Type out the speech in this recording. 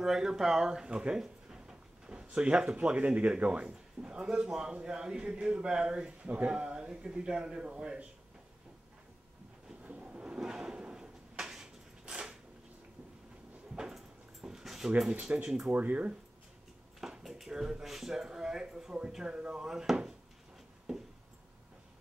Regular power. Okay. So you have to plug it in to get it going. On this model, yeah, you could use a battery. Okay. It could be done in different ways. So we have an extension cord here. Make sure everything's set right before we turn it on.